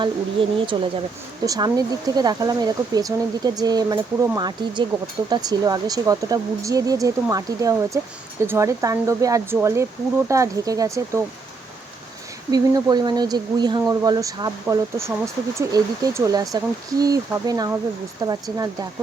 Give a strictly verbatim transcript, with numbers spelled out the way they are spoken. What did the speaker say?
উড়িয়ে নিয়ে চলে যাবে। তো সামনের দিক থেকে দেখালাম, এরকম পেছনের দিকে যে মানে পুরো মাটির যে গর্তটা ছিল আগে, সেই গর্তটা বুঝিয়ে দিয়ে যেহেতু মাটি দেওয়া হয়েছে, তো ঝড়ের তাণ্ডবে আর জলে পুরোটা ঢেকে গেছে। তো বিভিন্ন পরিমাণে ওই যে গুই হাঙর বলো, সাপ বলো, তো সমস্ত কিছু এদিকেই চলে আসছে। এখন কী হবে না হবে বুঝতে পারছি না। দেখো।